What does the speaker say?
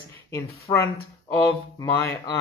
In front of my